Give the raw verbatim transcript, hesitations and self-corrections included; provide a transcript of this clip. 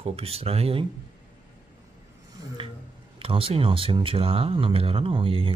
Corpo estranho, hein? Então assim, ó, se não tirar, não melhora não. E aí?